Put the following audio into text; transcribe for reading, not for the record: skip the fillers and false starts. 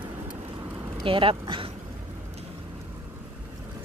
Hirap.